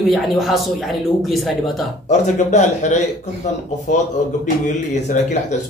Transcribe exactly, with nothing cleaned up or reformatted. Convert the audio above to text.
Yani waxaasoo yani loogu geysanaya dhibaataha. Horta gabdhaha la xiray konton qofood oo gabdhihii wiilal iyo saraakiil xataa.